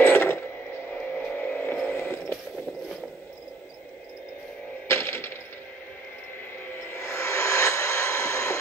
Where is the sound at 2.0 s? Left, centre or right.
Left.